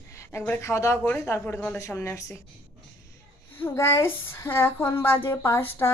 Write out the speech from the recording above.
একবারে খাওয়া দাওয়া করে তারপরে তোমাদের সামনে আসছি। গাইস, এখন বাজে 5টা।